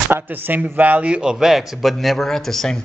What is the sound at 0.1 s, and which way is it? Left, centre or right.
A man's voice, right.